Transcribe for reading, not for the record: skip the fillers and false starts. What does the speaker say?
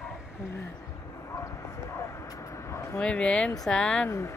Muy bien, San.